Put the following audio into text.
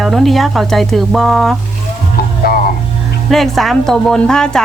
วนนทิยาเข้าใจถือบ่ ถูกต้อง เลขสามตัวบนพระอาจารย์